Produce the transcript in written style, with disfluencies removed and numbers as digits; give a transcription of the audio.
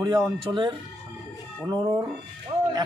অঞ্চলের 15-র।